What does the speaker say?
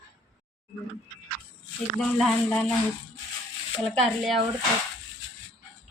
एकदम लहान लहान आहेत, त्याला कारले आवडतात.